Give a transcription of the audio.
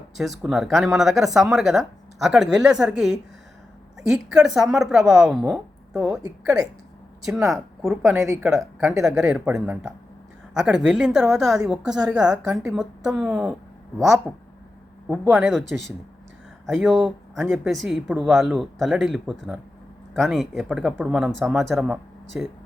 చేసుకున్నారు. కానీ మన దగ్గర సమ్మర్ కదా, అక్కడికి వెళ్ళేసరికి ఇక్కడ సమ్మర్ ప్రభావముతో ఇక్కడే చిన్న కురుపు అనేది ఇక్కడ కంటి దగ్గర ఏర్పడిందంట. అక్కడికి వెళ్ళిన తర్వాత అది ఒక్కసారిగా కంటి మొత్తము వాపు, ఉబ్బు అనేది వచ్చేసింది. అయ్యో అని చెప్పేసి ఇప్పుడు వాళ్ళు తల్లడిల్లిపోతున్నారు. కానీ ఎప్పటికప్పుడు మనం సమాచారం.